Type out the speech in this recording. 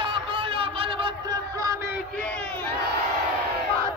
बोलो बलभद्र स्वामी की।